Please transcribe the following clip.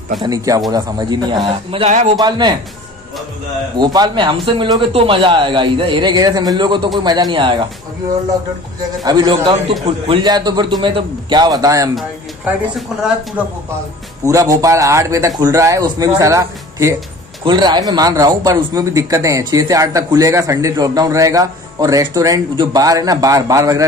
पता नहीं क्या बोला, समझ ही नहीं आया। मजा आया भोपाल में? भोपाल में हमसे मिलोगे तो मजा आएगा, इधर एरे घेरे से मिलोगे तो कोई मजा नहीं आएगा। अभी और लॉकडाउन खुल जाएगा। अभी लॉकडाउन तो खुल जाए तो फिर तुम्हें तो क्या बताएं हम। फ्राइडे से खुल रहा है पूरा भोपाल। पूरा भोपाल 8 बजे तक खुल रहा है, उसमें भी सारा खुल रहा है, मैं मान रहा हूँ, पर उसमें भी दिक्कतें हैं। 6 से 8 तक खुलेगा, संडे लॉकडाउन रहेगा। और रेस्टोरेंट जो बार है ना, बार वगैरह।